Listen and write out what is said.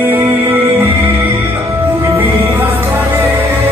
Mi vida está.